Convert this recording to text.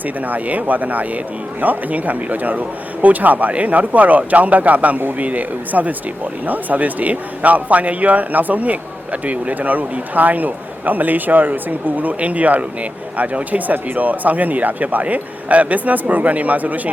စေတနာရဲ့ဝါသနာရဲ့ဒီနော်အရင်ခံပြီးတော့ကျွန်တော်တို့ပို့ချပါတယ်နောက်တစ်ခုကတော့ကျောင်းဘက်ကပံ့ပိုးပေးတဲ့ဟို service တွေပေါ့လေနော် service တွေနောက် final year နောက်ဆုံးနှစ်အတွေ့ကိုလည်းကျွန်တော်တို့ဒီ Thai တို့နော်မလေးရှားတို့စင်ကာပူတို့အိန္ဒိယတို့နဲ့ကျွန်တော်ချိတ်ဆက်ပြီးတော့ဆောင်ရွက်နေတာဖြစ်ပါတယ်။Business program တွေမှာဆိုလို့ရှိရင်။